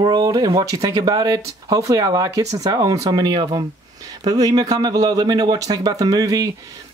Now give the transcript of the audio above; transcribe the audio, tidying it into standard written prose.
World and what you think about it. Hopefully I like it since I own so many of them. But leave me a comment below. Let me know what you think about the movie.